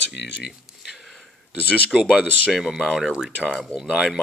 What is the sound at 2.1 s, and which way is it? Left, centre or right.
Speech, right.